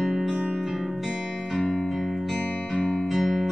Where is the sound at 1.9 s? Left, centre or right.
Centre.